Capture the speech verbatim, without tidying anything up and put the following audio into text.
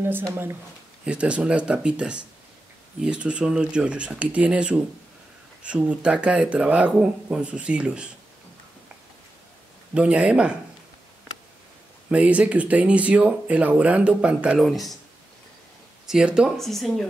A mano. Estas son las tapitas y estos son los yoyos. Aquí tiene su, su butaca de trabajo con sus hilos. Doña Emma, me dice que usted inició elaborando pantalones, ¿cierto? Sí, señor.